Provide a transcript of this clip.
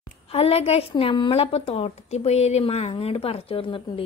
Hello guys, നമ്മളപ്പോൾ തോട്ടത്തിൽ പോയി ഒരു മാങ്ങ പറിച്ചു കൊടുത്തിട്ടുണ്ട്.